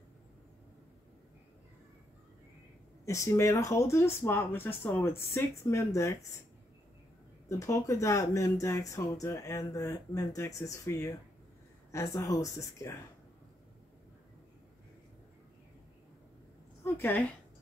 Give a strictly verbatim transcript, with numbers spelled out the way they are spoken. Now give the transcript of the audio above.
And she made a holder to swap, which I saw with six Memdex, the polka dot Memdex holder, and the Memdex is for you as a hostess gift. Okay.